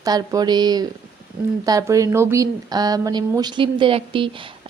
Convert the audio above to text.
তারপরে তারপরে নবীন মানে মুসলিমদের একটি।